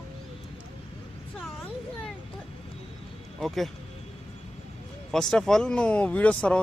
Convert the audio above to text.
Songs. Okay, first of all నువ్వు videos తర్వాత.